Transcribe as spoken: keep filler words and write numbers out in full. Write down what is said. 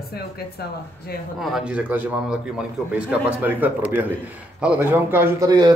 Jsem je ukecala, že je hodný. No, Angie řekla, že máme takový malinkého pejska a pak jsme rychle proběhli. Hele, takže vám ukážu, tady je.